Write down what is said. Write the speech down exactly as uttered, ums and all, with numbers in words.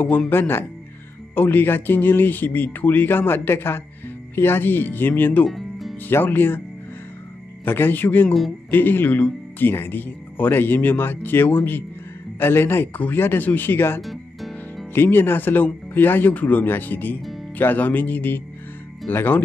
ဝင်ဘက်၌ အုတ်လီကကျင်းချင်းလေးရှိပြီး ထိုလီကမှတက်ခါ ဖျားကြီးရင်မြင်သို့ရောက်လျင် ပကံရှုခင်းကို အေးအေးလူလူကြည်နိုင်သည်။ အော်တဲ့ရင်ပြင်မှာကျဲဝန်းပြီး အလယ်၌ ဂူဖျားတဆူရှိက လေးမျက်နှာစလုံး ဖျားရုပ်ထုတော်များရှိသည်။ ကြာစွာမင်းကြီးသည် ၎င်း